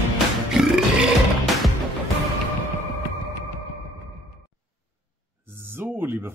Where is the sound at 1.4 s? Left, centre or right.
Centre.